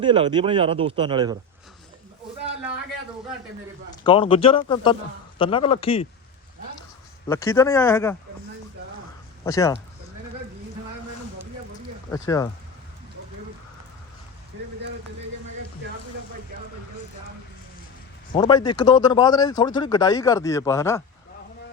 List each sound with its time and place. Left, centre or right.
0.0 s speech: centre
4.0 s speech: centre
7.3 s speech: centre
9.4 s speech: centre
12.1 s speech: centre
18.3 s speech: centre